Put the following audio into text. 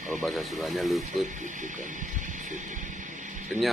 Kalau bahasa Sundanya leupeut gitu kan situ. Kenyal.